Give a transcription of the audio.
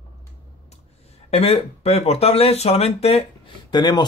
MP portable solamente tenemos.